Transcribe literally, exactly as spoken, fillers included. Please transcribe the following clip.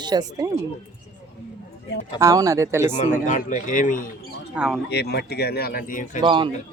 చేస్తే అవును, అదే తెలుస్తుంది. మనం దాంట్లో ఏమి అవును. ఏ మట్టి కానీ అలాంటి ఏం బాగుంది.